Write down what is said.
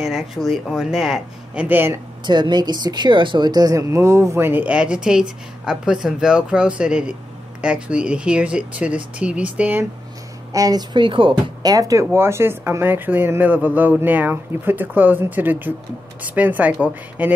Actually on that, and then to make it secure so it doesn't move when it agitates, I put some Velcro so that it actually adheres it to this TV stand, and it's pretty cool. After it washes, I'm actually in the middle of a load now. You put the clothes into the spin cycle, and